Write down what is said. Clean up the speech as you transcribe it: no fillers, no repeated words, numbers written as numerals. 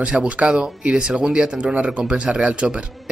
No se ha buscado y de si algún día tendrá una recompensa real Chopper.